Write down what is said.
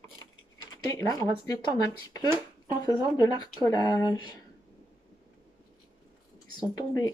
Et là, on va se détendre un petit peu en faisant de l'arcolage. Ils sont tombés.